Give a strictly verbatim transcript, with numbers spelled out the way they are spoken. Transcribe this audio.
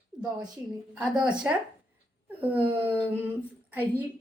ദോശയാണ്. ആ ദോശ അരി.